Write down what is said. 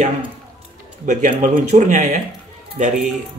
Yang bagian meluncurnya ya dari